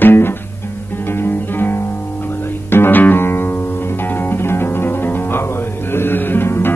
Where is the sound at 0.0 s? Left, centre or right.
Left.